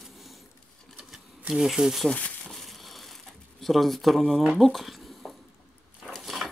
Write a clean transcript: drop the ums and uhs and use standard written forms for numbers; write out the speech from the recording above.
Вешаются с разных сторон на ноутбук.